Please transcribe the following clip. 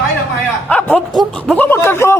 ทำไมอ่ะ อ่ะผมก็หมดกันตัว